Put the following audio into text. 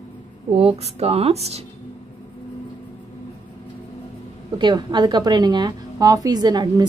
Works cost. ஓகேவா? அதுக்கப்புறம் என்னங்க? Office and.